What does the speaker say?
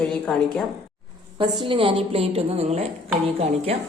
കഴുകി കാണിക്കാം. ഫസ്റ്റിൽ ഞാൻ ഈ പ്ലേറ്റ് ഒന്ന് നിങ്ങളെ കഴുകി കാണിക്കാം.